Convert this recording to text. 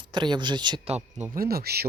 Завтра я вже читав в новинах, що